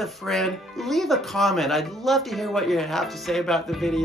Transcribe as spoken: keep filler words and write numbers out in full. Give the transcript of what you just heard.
A friend, leave a comment. I'd love to hear what you have to say about the video.